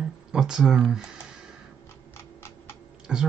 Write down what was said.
Let's, is there